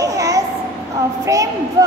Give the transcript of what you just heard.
Has a framework.